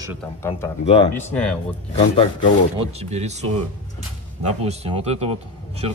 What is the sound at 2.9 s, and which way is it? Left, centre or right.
Speech, centre.